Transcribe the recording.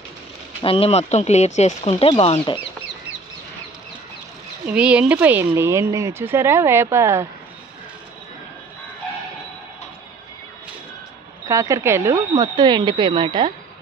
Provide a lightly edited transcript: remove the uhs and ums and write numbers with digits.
అన్నీ మొత్తం క్లియర్ చేసుకుంటే బాగుంటాయి. ఇవి ఎండిపోయింది, ఎండి చూసారా వేప కాకరకాయలు మొత్తం ఎండిపోయాయన్నమాట.